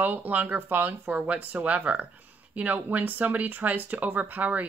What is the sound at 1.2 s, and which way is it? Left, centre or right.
Speech, right.